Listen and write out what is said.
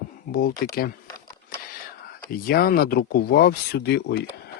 Болтики. Я надрукував сюди. Ой,